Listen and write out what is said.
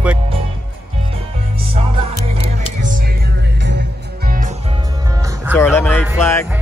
Quick. It's our lemonade flag.